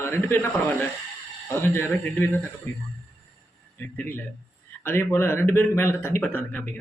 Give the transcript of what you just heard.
2 பேர்னா பரவாயில்ல, 15,000 ரூபாய்க்கு 2 பேர் தான் தங்க முடியுமா? எனக்கு தெரியல. அதே போல் 2 பேருக்கு மேலே தண்ணி பத்தாதுங்க அப்படிங்கிறாங்க.